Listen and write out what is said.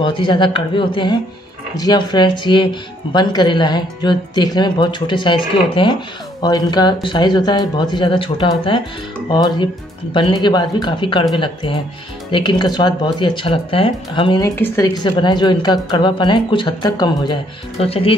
बहुत ही ज़्यादा कड़वे होते हैं। जी हाँ फ्रेंड्स, ये बन करेला है जो देखने में बहुत छोटे साइज़ के होते हैं और इनका साइज़ होता है बहुत ही ज़्यादा छोटा होता है और ये बनने के बाद भी काफ़ी कड़वे लगते हैं, लेकिन इनका स्वाद बहुत ही अच्छा लगता है। हम इन्हें किस तरीके से बनाएं जो इनका कड़वापन है कुछ हद तक कम हो जाए। तो चलिए।